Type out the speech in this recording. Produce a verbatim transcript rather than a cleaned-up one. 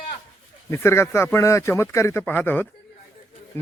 निसर्गाचा आपण चमत्कार इथं पाहत आहोत.